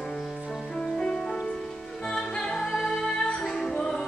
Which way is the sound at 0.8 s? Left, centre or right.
Centre.